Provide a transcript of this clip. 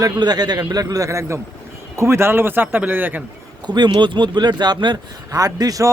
ব্লেডগুলো দেখাই, দেখেন ব্লেডগুলো দেখেন, একদম খুবই ধারালো চারটা ব্লেড দেখেন, খুবই মজবুত ব্লেড, যা আপনার হাড্ডি সহ।